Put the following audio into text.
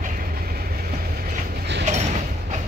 (no speech)